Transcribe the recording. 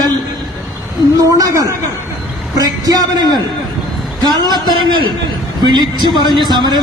നുണകൾ, പ്രഖ്യാപനങ്ങൾ, കള്ളത്തരങ്ങൾ വിളിച്ചു പറഞ്ഞ് സമരം.